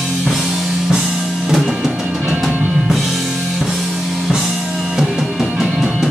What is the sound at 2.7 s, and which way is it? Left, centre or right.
Music, centre.